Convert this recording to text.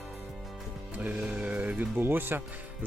Відбулося.